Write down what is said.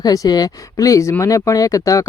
છે, પ્લીઝ મને પણ એક તક.